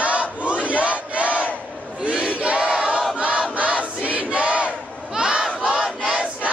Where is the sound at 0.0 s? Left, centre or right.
Right.